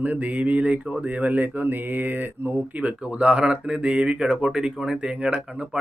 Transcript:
ദേവിയിലേക്കോ ദേവനിലേക്കോ നോക്കി വെക്കുക. ഉദാഹരണത്തിന് ദേവി കിഴക്കോട്ടിരിക്കുവാണെങ്കിൽ തേങ്ങയുടെ കണ്ണ്.